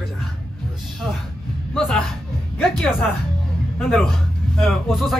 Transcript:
じゃあ。まあさ、ガッキーはさ、なんだろう、うん、遅咲。